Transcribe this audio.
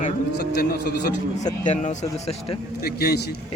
9767. 9767. 81.